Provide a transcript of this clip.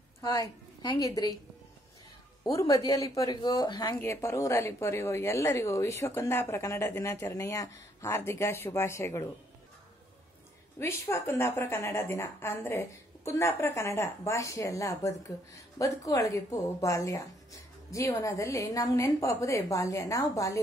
Hi, ಹೆಂಗಿದ್ರಿ? ಊರು ಬದಿಯಲ್ಲಿಪ್ಪರಿಗೂ ಹಾಗೆ ಪರೂರಲ್ಲಿಪ್ಪರಿಗೂ ಎಲ್ಲರಿಗೂ ವಿಶ್ವ ಕುಂದಾಪುರ ಕನ್ನಡ ದಿನಾಚರಣೆಯ ಹಾರ್ದಿಕ ಶುಭಾಶಯಗಳು. ವಿಶ್ವ ಕುಂದಾಪುರ ಕನ್ನಡ ದಿನ ಅಂದರೆ ಕುಂದಾಪುರ ಕನ್ನಡ ಭಾಷೆಯಲ್ಲ ಬದುಕು, ಬದುಕು ಒಳಗಿಪ್ಪು ಬಾಲ್ಯ. ಜೀವನದಲ್ಲಿ ನಮ್ಗೆ ನೆನಪಾಪುದೇ ಬಾಲ್ಯ. ನಾವು ಬಾಲ್ಯ.